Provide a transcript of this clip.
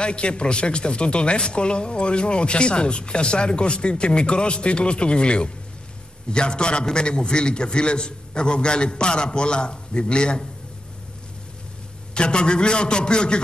Και προσέξτε αυτόν τον εύκολο ορισμό, ο τίτλος, πιασάρικος και μικρός τίτλος του βιβλίου. Γι' αυτό, αγαπημένοι μου φίλοι και φίλες, έχω βγάλει πάρα πολλά βιβλία και το βιβλίο το οποίο